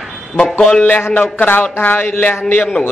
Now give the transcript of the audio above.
បុគ្គលលះនៅក្រោតហើយលះនាមនឹង។